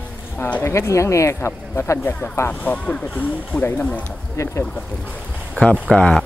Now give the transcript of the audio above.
ได้เฮ็ดอีหยังแหน่ครับแล้วท่านอยากจะฝากขอบคุณไปถึงผู้ใดนำแหน่ครับเรียนเชิญครับผม ครับกะ